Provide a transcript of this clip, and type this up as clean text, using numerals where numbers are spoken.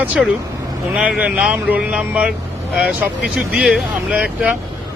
স্বরূপ ওনার নাম, roll number সবকিছু দিয়ে আমরা একটা